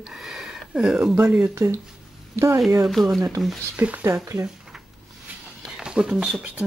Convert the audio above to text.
Балеты. Да, я была на этом спектакле. Вот он, собственно.